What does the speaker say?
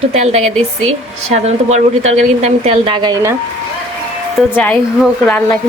একটু তেল দাগা দিচ্ছি। সাধারণত বরবটি তরকারি কিন্তু আমি তেল দাগাই না। তো যাই হোক, রান্না।